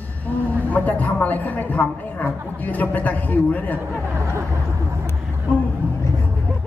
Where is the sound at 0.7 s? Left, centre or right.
Left.